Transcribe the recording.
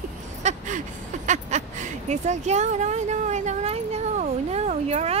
He's like, yeah, no, I know, I know, I know, no, you're right.